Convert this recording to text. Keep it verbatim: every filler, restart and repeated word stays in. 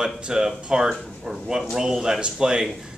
What uh, part or what role that is playing.